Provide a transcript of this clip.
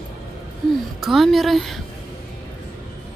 Камеры.